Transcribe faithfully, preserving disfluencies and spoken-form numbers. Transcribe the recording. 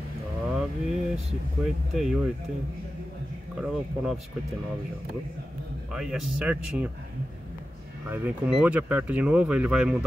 nove e cinquenta e oito, hein? Agora eu vou pôr nove e cinquenta e nove já. Aí é certinho. Aí vem com o mode, aperta de novo, ele vai mudar.